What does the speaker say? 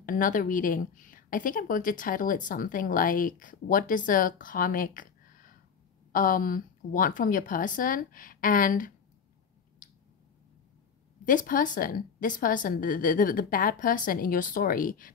Another reading. I think I'm going to title it something like, what does a karmic want from your person? And this person, the bad person in your story,